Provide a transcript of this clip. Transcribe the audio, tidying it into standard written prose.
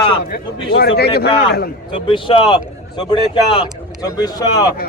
2400 2400 2400।